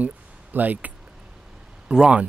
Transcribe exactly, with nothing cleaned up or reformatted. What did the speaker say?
Like Ron.